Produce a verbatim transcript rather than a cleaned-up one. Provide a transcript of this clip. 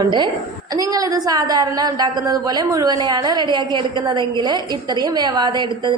നിങ്ങളിത് സാധാരണ ഉണ്ടാക്കുന്നത് പോലെ മുഴുവനെയാണ് റെഡിയാക്കി എടുക്കുന്നതെങ്കിൽ ഇത്രയും വേവാതെ എടുത്തതിന്.